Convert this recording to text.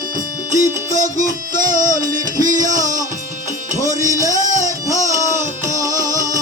চিত্রগুপ্ত লিখিয়া ধরিলে খাতা।